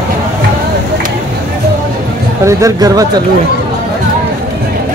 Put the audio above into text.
और इधर गरबा चालू है।